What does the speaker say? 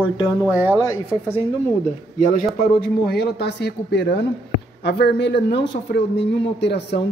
Cortando ela e foi fazendo muda. E ela já parou de morrer, ela tá se recuperando. A vermelha não sofreu nenhuma alteração.